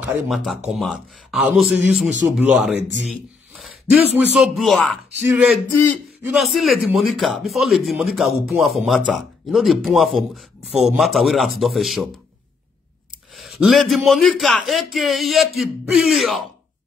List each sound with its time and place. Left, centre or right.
0.1 s a man's voice: centre
13.4 s speech: centre